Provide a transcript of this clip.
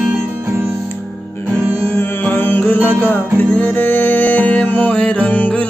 अंग लगा तेरे मोहे रंग।